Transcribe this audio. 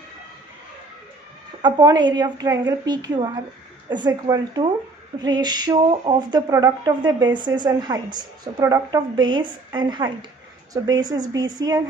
Upon area of triangle PQR is equal to ratio of the product of the bases and heights. So product of base and height. So base is BC and